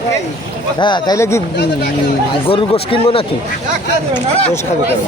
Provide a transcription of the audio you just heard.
হ্যাঁ, তাইলে কি গরুর গোশ কিনবো নাকি? গোশ খাবো কেন?